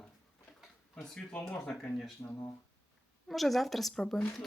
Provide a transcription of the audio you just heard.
Ну, світло можна, конечно, но. Може, завтра спробуємо.